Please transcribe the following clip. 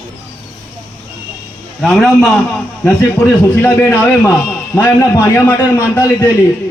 રામ રામ માં. નસીબપુરી સુશીલાબેન આવે માં. માં એમના ભાણિયા માટે માનતા લીધેલી.